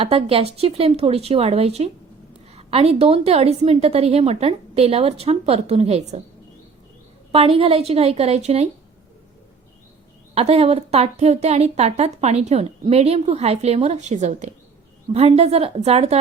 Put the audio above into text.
आता गॅसची फ्लेम थोडीशी वाढवायची आणि 2 ते 2.5 मिनिटं तरी हे मटण तेलावर छान परतून घ्यायचं. पाणी घालायची घाई करायची नाही. आता ह्यावर ताट ठेवते आणि ताटात पाणी ठेवून मीडियम टू हाय फ्लेमवर शिजवते. भांडं जर जाड.